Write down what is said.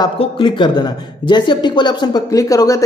आपको क्लिक कर देना। जैसे आप टिक वाले ऑप्शन पर क्लिक करोगे तो